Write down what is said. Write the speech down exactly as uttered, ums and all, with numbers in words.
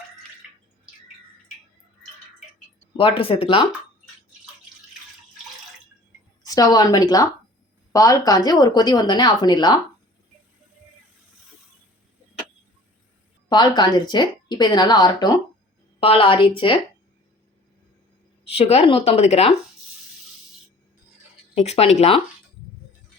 Water சேர்த்துக்கலாம். Stove on பண்ணிக்கலாம். பால் காஞ்சி ஒரு கொதி வந்தோடனே ஆஃப் பண்ணிடலாம். பால் காஞ்சிருச்சு. இப்போ இது நல்லா ஆறட்டும். பால் ஆறிடுச்சு. சுகர் நூற்றம்பது கிராம் மிக்ஸ் பண்ணிக்கலாம்.